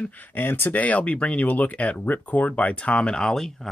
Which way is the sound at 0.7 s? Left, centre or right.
Left.